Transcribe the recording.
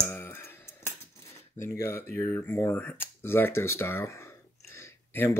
Then you got your more Zacto style. And